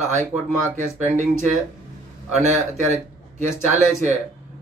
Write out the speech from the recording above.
હાઈકોર્ટમાં case pending છે અને અત્યારે કેસ ચાલે છે.